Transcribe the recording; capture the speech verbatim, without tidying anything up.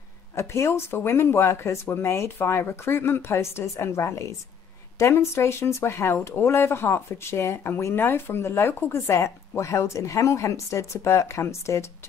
Appeals for women workers were made via recruitment posters and rallies. Demonstrations were held all over Hertfordshire, and we know from the local Gazette were held in Hemel Hempstead to Berkhamsted to